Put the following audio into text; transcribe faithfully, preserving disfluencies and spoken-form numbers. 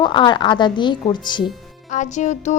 আর আদা দিয়েই করছি। আর যেহেতু।